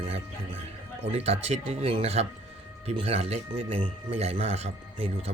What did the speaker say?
นะครับขึ้นมาองค์นี้ตัดชิดนิดนึงนะครับ พิมพ์ขนาดเล็กนิดนึงไม่ใหญ่มากครับนี่ดู